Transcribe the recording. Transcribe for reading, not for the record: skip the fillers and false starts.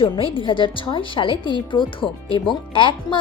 জন্যই 2006 সালে তিনি প্রথম এবং একমাত্র।